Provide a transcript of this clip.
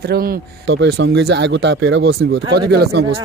तपाईँसँगै चाहिँ आगो तापेर बस्नुभयो त कति बेलासम्म बस्नु?